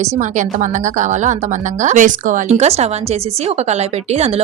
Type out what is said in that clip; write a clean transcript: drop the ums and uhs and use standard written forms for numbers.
మనకి ఎంత మందంగా కావాలో అంత మందంగా వేసుకోవాలి. ఇంకా స్టవ్ ఆన్ చేసేసి ఒక కళాయి పెట్టి అందులో